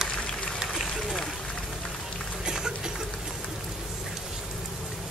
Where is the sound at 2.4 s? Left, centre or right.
Centre.